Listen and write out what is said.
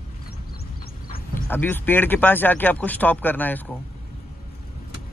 अभी उस पेड़ के पास जाके आपको स्टॉप करना है इसको।